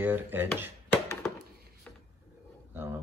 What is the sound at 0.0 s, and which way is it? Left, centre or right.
Speech, centre.